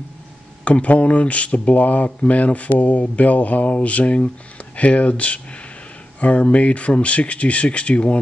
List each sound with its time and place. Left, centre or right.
0.7 s speech: left